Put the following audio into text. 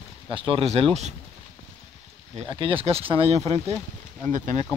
Las torres de luz. Aquellas casas que están allá enfrente han de tener como